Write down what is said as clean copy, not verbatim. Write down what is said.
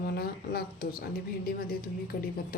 मला लागतोच. आणि भेंडीमध्ये तुम्ही कढीपत्ता.